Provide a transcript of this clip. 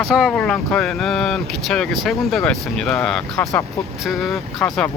카사블랑카에는 기차역이 세 군데가 있습니다. 카사포트,